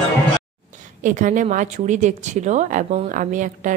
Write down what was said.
এখানে মা চুড়ি দেখছিল এবং আমি একটা।